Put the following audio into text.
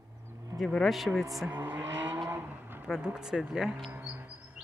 Где выращивается продукция для.